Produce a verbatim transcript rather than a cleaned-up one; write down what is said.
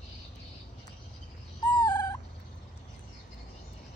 (no speech)